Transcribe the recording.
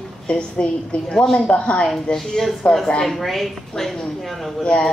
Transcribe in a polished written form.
Is the woman behind this She is, program. Yes, and Ray playing the piano. Yeah.